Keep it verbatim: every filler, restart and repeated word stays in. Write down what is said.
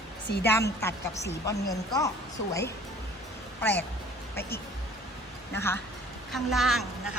สีดำตัดกับสีบรอนซ์เงินก็สวย แปลกไปอีก นะคะ ข้างล่างนะคะ